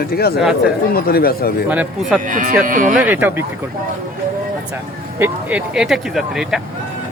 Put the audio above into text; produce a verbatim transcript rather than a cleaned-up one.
ঠিক আছে, আচ্ছা। ওর মতনই বেচা হবে। মানে পঁচাত্তর ছিয়াত্তর হলে এটাও বিক্রি করবেন। আচ্ছা, এ- এ- এটা কি জাতের এটা?